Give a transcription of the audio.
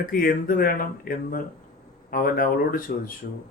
നിനക്ക് എന്ത് വേണം എന്ന് അവൻ അവളോട് ചോദിച്ചു.